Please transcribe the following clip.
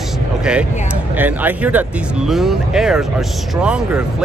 Okay? Yeah. And I hear that these Loon Airs are stronger.